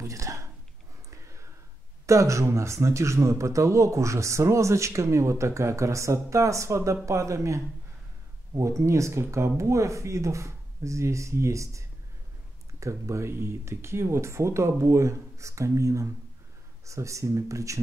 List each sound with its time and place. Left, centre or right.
0.0 s a sound: right
2.0 s speech: right
12.8 s speech: right